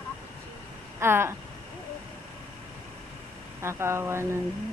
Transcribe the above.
Ah. Nakakaawa na.